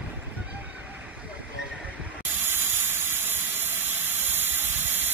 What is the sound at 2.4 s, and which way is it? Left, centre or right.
Steam, right.